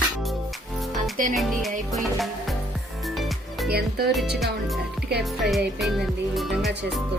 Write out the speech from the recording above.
అంతేనండి, అయిపోయింది. ఎంతో రుచిగా ఉండే అరటికాయ ఫ్రై అయిపోయిందండి. ఈ విధంగా చేసుకోండి.